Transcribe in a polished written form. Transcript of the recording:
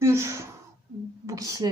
Bu kişilerin.